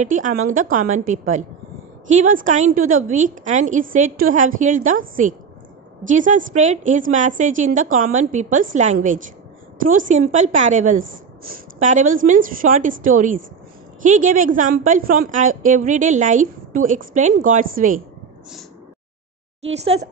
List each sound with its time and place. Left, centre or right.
0.0 s a woman's voice: right
2.4 s a woman's voice: right
19.7 s a woman's voice: right